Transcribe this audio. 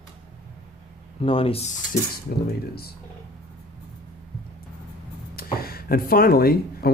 96 millimeters. And finally, I